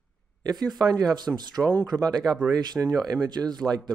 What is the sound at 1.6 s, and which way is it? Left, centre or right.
Speech, centre.